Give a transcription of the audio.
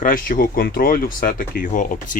Кращого контролю все-таки його опційно.